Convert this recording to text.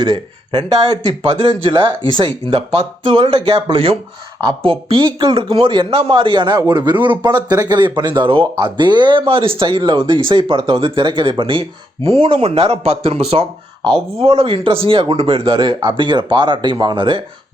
2015 இசை, இந்த 10 வருட கேப்லையும் அப்போது பீக்கில் இருக்கும்போது என்ன மாதிரியான ஒரு விறுவிறுப்பான திரைக்கதையை பண்ணியிருந்தாரோ அதே மாதிரி ஸ்டைலில் வந்து இசை படத்தை வந்து திரைக்கதை பண்ணி 3 மணி நேரம் 10 நிமிஷம் அவ்வளவு இன்ட்ரெஸ்டிங்காக கொண்டு போயிருந்தார் அப்படிங்கிற பாராட்டையும் வாங்கினார்.